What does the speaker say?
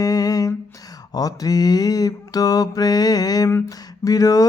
অতৃপ্ত প্রেম।